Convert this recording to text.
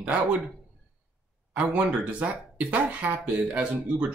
That would, I wonder, does that, if that happened as an Uber